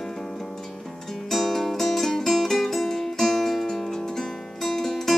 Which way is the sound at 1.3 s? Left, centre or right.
Centre.